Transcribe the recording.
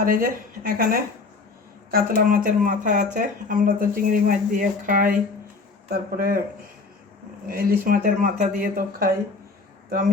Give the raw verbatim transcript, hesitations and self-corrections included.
আর এই যে এখানে কাতলা মাছের মাথা আছে। আমরা তো চিংড়ি মাছ দিয়ে খাই, তারপরে ইলিশ মাছের মাথা দিয়ে তো খাই। তো আমি।